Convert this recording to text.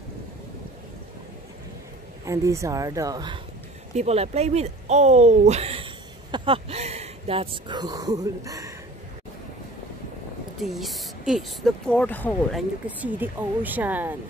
And these are the people I play with. Oh, that's cool. This is the porthole and you can see the ocean.